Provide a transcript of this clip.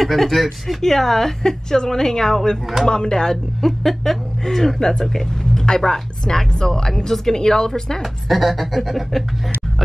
Been ditched. Yeah, she doesn't want to hang out with mom and dad. No, that's all right. That's okay. I brought snacks, so I'm just going to eat all of her snacks.